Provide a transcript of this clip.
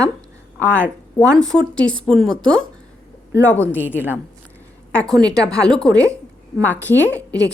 আর 1/4 teaspoon মতো লবণ দিয়ে দিলাম। এখন এটা ভালো করে মাখিয়ে রেখে।